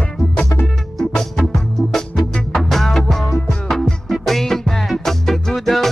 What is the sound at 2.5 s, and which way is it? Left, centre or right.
Music, centre.